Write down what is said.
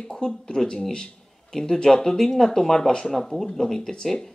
ক্ষুদ্র জিনিস, কিন্তু যতদিন না তোমার বাসনা পূর্ণ হইতেছে।